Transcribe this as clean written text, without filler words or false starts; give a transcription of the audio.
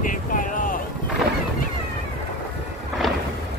年快乐！